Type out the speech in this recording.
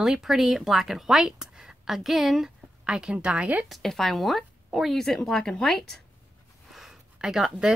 Really pretty black and white. Again, I can dye it if I want or use it in black and white. I got this.